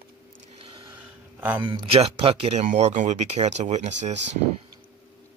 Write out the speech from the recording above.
Jeff Puckett and Morgan will be character witnesses.